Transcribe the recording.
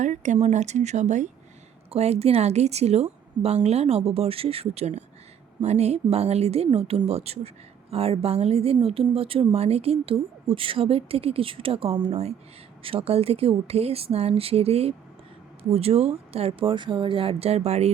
কেমন আছেন সবাই? কয়েকদিন আগেই ছিল বাংলা নববর্ষের সূচনা, মানে বাঙালিদের নতুন বছর। আর বাঙালিদের নতুন বছর মানে কিন্তু উৎসবের থেকে কিছুটা কম নয়। সকাল থেকে উঠে স্নান সেরে পুজো, তারপর সবাই যার যার বাড়ির।